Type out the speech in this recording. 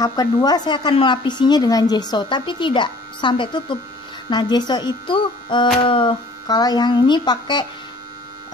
Tahap kedua saya akan melapisinya dengan gesso, tapi tidak sampai tutup. Nah, gesso itu kalau yang ini pakai